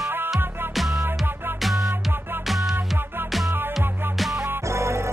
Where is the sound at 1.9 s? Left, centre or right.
Right.